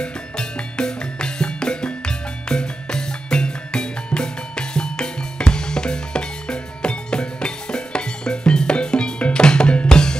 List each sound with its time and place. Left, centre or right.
0.0 s music: centre